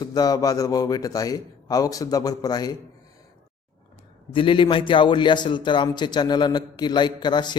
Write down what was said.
सुद्धा बाजारभाव भेटत आहे. आवकसुद्धा भरपूर आहे. दिलेली माहिती आवडली असेल तर आमच्या चॅनलला नक्की लाईक करा.